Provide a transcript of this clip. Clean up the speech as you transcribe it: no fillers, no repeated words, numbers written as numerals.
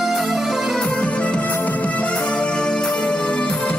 (no speech)